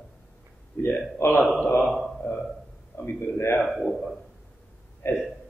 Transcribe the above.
Ugye alatta, amikor ez elforrad, ez.